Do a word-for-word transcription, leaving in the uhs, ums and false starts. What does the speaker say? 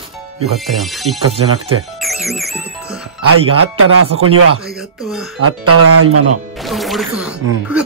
よかったよ。一括じゃなくて。愛があったな、そこには。愛があったわ。あったわ、今の。俺さ、うん。くが